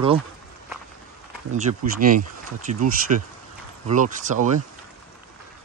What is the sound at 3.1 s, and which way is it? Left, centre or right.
Speech, right.